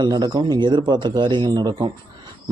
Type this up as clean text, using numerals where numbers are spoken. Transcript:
நடக்கும். நீங்கள் எதிர்பார்த்த காரியங்கள் நடக்கும்.